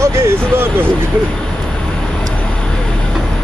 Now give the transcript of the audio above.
Okay, ist in Ordnung.